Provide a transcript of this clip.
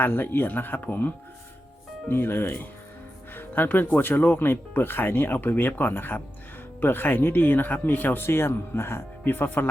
หั่นละเอียดนะครับผม นี่เลย ท่านเพื่อนกลัวเชื้อโรคในเปลือกไข่นี้เอาไปเวฟก่อนนะครับ เปลือกไข่นี่ดีนะครับ มีแคลเซียมนะฮะมีฟอสฟอ